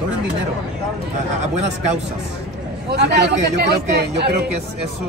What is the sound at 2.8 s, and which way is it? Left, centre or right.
Speech, right.